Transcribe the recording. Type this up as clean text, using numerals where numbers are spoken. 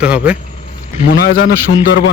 হবে। মনে হয় যেন সুন্দরবন।